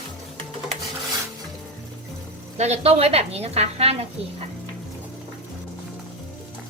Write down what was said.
เราจะต้มไว้แบบนี้นะคะ 5 นาทีค่ะ